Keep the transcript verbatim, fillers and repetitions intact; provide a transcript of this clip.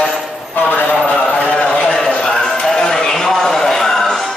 ホームでごほどの階段のご用意いたします。階段でにふんほどございます。